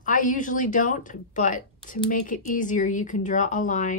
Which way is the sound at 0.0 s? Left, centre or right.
Left.